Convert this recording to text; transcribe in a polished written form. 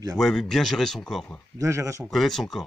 Bien. Ouais, mais bien gérer son corps, quoi. Bien gérer son corps. Connaître son corps.